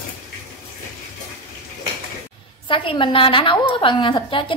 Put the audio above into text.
Sau khi mình đã nấu phần thịt cho chín.